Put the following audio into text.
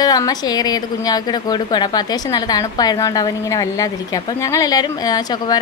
അമ്മ ഷെയർ ചെയ്ത് കുഞ്ഞാവയ്ക്കൂടെ കൊടുക്കുകയാണ്. അപ്പോൾ അത്യാവശ്യം നല്ല തണുപ്പായിരുന്നതുകൊണ്ട് അവനിങ്ങനെ വല്ലാതിരിക്കുക. അപ്പം ഞങ്ങളെല്ലാവരും ചോക്കോബാർ.